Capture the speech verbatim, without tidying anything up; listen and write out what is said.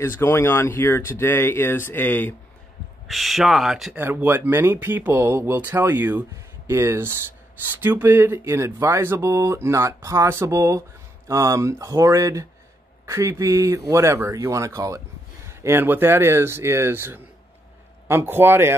Is going on here today is a shot at what many people will tell you is stupid, inadvisable, not possible, um, horrid, creepy, whatever you want to call it. And what that is, is I'm quad